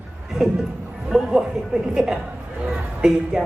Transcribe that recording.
มึงไหวไหมเนี่ย ดีจ้า